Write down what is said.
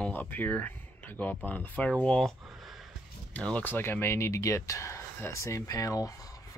Up here, I go up onto the firewall, and it looks like I may need to get that same panel for